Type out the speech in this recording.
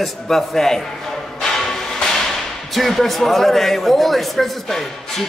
Buffet. Two best ones ever. Holiday with the missus. All expenses paid.